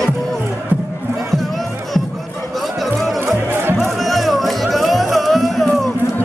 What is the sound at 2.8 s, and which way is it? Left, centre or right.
Music, centre.